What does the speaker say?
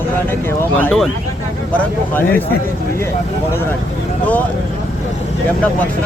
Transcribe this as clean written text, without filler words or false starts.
વડોદરાને કહેવામાં આવ્યું, પરંતુ હાલની સ્થિતિ જોઈએ વડોદરાની તો એમના પક્ષના.